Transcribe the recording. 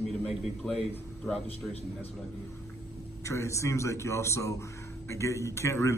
Me to make big plays throughout the stretch, and that's what I did. Trey, it seems like you also, I get you can't really.